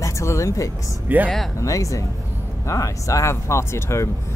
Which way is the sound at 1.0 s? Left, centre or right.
Right.